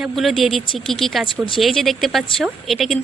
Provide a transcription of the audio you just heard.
গুলো দিয়ে দিচ্ছি, কি কি কাজ করছি। এই যে দেখতে পাচ্ছ, এটা কিন্তু।